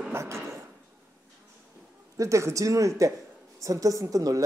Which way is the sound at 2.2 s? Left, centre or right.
Right.